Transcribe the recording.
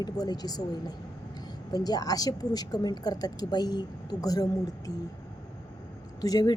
बोलायची सवय नाही. पण जे असे पुरुष कमेंट करतात की बाई तू घरं मोडती, तुझ्या.